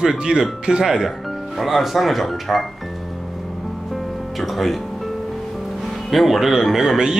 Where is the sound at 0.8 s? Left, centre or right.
Centre.